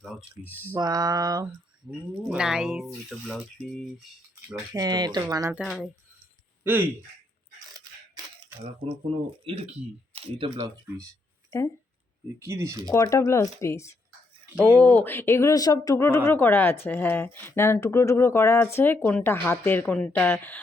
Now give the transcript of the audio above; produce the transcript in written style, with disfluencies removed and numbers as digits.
Blouse piece. Wow, nice. এটা blouse piece. Blouse. হ্যাঁ, এটা বানাতে হবে। এই আলা কোনো কোনো এটা কি? এটা ব্লাউজ পিস। হ্যাঁ। এ কি দিছে? কটা ব্লাউজ পিস? ও, এগুলো সব টুকরো টুকরো করা আছে। হ্যাঁ, না না, টুকরো টুকরো করা আছে, কোনটা হাতের কোনটা।